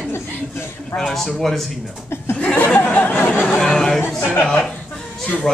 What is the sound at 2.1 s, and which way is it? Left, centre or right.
Speech, left.